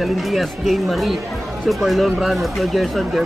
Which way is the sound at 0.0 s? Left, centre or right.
Centre.